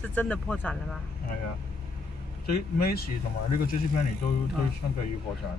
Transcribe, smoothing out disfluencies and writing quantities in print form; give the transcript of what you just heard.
是真的破產了嗎？係啊，最 Macy 同埋呢個 JCPenney 都相繼要破產。